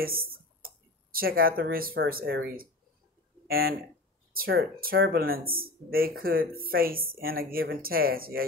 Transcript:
Check out the risk first, Aries. And turbulence they could face in a given task. Yeah,